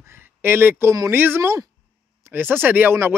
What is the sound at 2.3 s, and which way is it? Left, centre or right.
Speech, right.